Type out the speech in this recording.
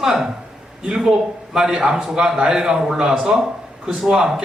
7마리 암소가 나일강으로 올라와서 그 소와 함께.